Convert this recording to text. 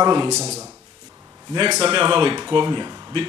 Nisam znao. Nek sam ja malo i pukovnija. Bit.